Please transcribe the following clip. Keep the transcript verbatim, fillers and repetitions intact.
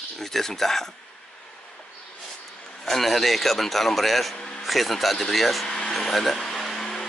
ال vitesse نتاعها. عندنا هذايا كابل نتاع l'embrayage، خيط نتاع ال débrayage اللي هو هذا.